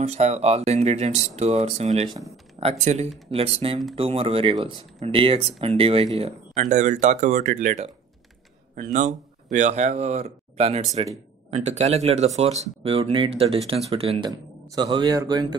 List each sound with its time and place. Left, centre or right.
0.0 s speech: right